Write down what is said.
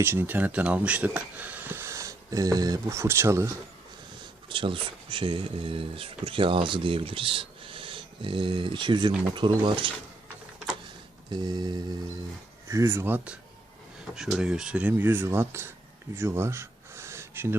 İçin internetten almıştık. Bu fırçalı süpürge ağzı diyebiliriz. 220 motoru var. 100 watt, şöyle göstereyim, 100 watt gücü var. Şimdi.